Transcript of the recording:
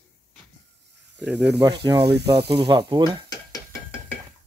Pedreiro Bastião ali tá tudo vapor, né?